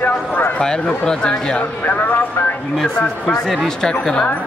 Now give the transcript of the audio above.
Fire में पूरा जल गया। मैं फिर से रीस्टार्ट कर रहा हूँ।